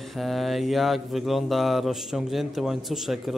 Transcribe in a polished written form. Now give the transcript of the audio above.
Jak wygląda rozciągnięty łańcuszek.